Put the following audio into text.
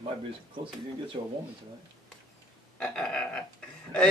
Might be as close as you can get to a woman tonight. Hey.